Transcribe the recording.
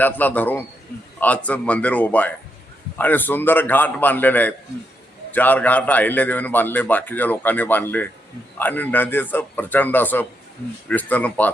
त्यातला धरून आजचं मंदिर उभं आहे आणि सुंदर घाट बांधलेले आहेत. चार घाट अहिल्यादेवीने बांधले, बाकीच्या लोकांनी बांधले आणि नदीचं प्रचंड असं विस्तीर्ण पाहत.